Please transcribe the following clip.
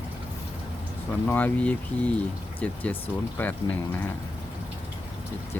ส่วนนอย VIP 77081 นะฮะ